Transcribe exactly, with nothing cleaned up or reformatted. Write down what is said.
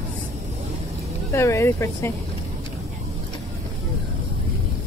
They're really pretty.